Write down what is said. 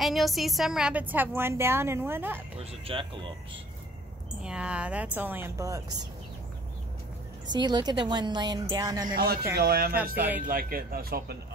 And you'll see some rabbits have one down and one up. Where's the jackalopes? Yeah, that's only in books. See, look at the one laying down underneath there. I'll let you go, Em. I just thought you'd like it. I was hoping.